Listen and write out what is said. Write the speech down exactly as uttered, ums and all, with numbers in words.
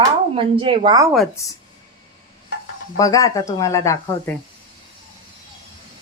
Wow म्हणजे वावच. बघा, आता तुम्हाला दाखवते.